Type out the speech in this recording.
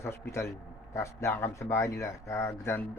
Hospital. Tapos daan kami sa bahay nila sa Grand.